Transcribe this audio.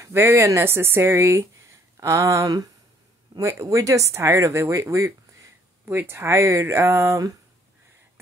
Very unnecessary. We're just tired of it. We're tired.